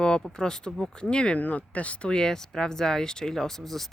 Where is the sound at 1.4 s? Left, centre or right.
Left.